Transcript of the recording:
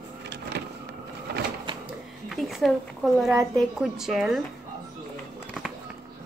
Pixel colorate cu gel.